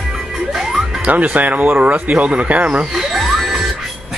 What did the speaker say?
I'm just saying I'm a little rusty holding the camera.